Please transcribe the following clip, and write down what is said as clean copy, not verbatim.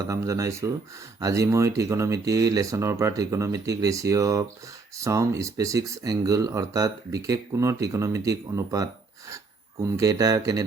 স্বাগতম জনাইছোঁ। আজি মই ট্ৰিগনমেট্ৰি লেচনৰ পৰা trigonometric ratio of some specific angle, অৰ্থাৎ বিশেষ কোণৰ ট্ৰিগনমেট্ৰিক অনুপাত কোনকেইটা কেনে।